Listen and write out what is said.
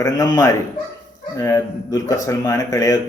കുരങ്ങന്മാർ Dulquer സൽമാനെ.